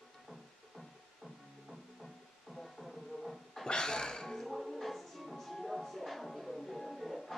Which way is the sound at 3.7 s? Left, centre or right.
Left.